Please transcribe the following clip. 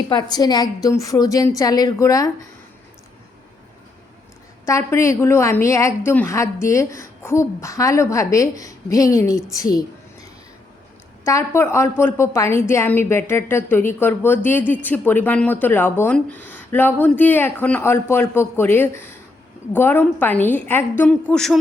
পাচ্ছেন একদম ফ্রোজেন চালের গুঁড়া। তারপরে এগুলো আমি একদম হাত দিয়ে খুব ভালোভাবে ভেঙে নিচ্ছি। তারপর অল্প অল্প পানি দিয়ে আমি ব্যাটারটা তৈরি করব। দিয়ে দিচ্ছি পরিমাণ মতো লবণ। লবণ দিয়ে এখন অল্প অল্প করে গরম পানি, একদম কুসুম।